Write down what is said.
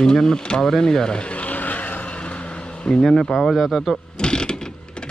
Engine में power ही नहीं जा रहा है। इंजन में पावर जाता तो।